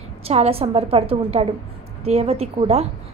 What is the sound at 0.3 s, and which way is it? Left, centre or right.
A woman's voice, right.